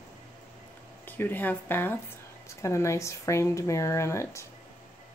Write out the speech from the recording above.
Cute half bath. It's got a nice framed mirror in it.